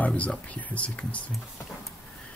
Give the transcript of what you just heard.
Is up here, as you can see.